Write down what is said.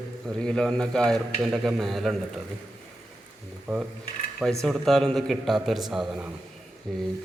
ഒരു കിലോനൊക്കെ 1000 റുപ്യേന്റെ ഒക്കെ മേലുണ്ട് കേട്ടോ അത്. ഇപ്പോൾ പൈസ കൊടുത്താലും ഇത് കിട്ടാത്തൊരു സാധനമാണ് ഈ.